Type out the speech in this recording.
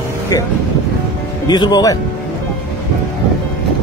के 20 रुपये हो गए।